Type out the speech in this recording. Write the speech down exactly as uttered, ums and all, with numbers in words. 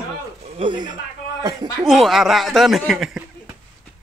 Uh, arak tuh nih.